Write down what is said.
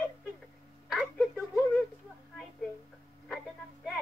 hiding. I said the warriors were hiding. And then I'm dead.